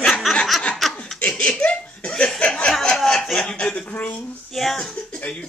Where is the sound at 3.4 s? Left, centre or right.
Left.